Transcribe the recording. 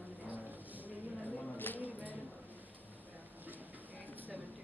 870.